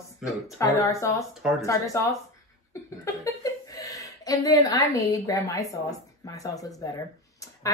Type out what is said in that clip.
No, tartar sauce. Tartar sauce. Okay. And then I made, grab my sauce. My sauce looks better.